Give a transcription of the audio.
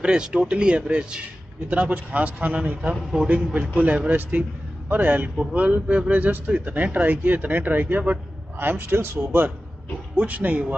Average, totally average, इतना कुछ खास खाना नहीं था, फूडिंग बिल्कुल एवरेज थी। और अल्कोहल बेवरेजेस तो इतने ट्राई किए, इतने ट्राई किए, but I am still sober, कुछ नहीं हुआ।